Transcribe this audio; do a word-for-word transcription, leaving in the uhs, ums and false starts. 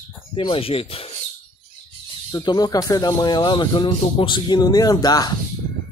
Tem mais jeito. Eu tomei o café da manhã lá, mas eu não tô conseguindo nem andar.